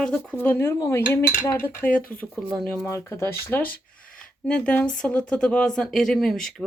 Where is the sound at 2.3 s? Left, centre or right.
Centre.